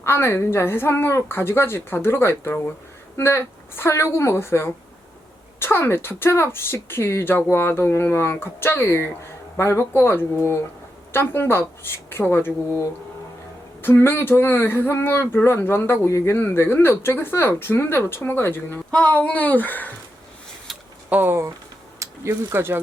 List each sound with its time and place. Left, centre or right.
0.0 s a woman's voice: left
13.8 s speech: left
18.9 s speech: centre
21.1 s speech: right
21.9 s mechanisms: right
22.5 s speech: right